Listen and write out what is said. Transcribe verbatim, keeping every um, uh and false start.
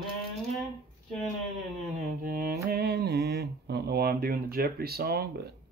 I don't know why I'm doing the Jeopardy song, but.